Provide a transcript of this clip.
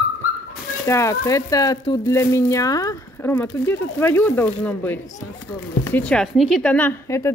Так, это тут для меня. Рома, тут где-то твое должно быть. Сейчас. Никита, на, это.